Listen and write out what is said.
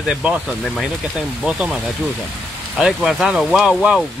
De Boston, me imagino que está en Boston, Massachusetts. Alex Manzano, wow, wow.